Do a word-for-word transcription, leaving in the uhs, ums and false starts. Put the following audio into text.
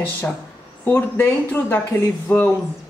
Por dentro daquele vão.